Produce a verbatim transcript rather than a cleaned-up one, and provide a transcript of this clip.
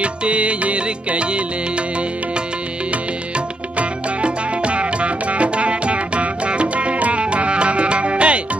விட்டு இருக்கையிலே. ஏய்.